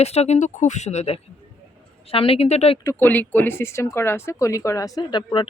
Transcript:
ড্রেসটাও কিন্তু খুব সুন্দর দেখেন। সামনে কিন্তু এটা একটু কলি কলি সিস্টেম করা আছে, কলি করা আছে। এটা পুরো।